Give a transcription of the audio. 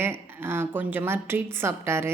கொஞ்சமாக ட்ரீட் சாப்பிட்டாரு.